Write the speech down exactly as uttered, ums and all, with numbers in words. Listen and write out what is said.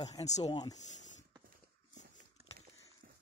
And so on.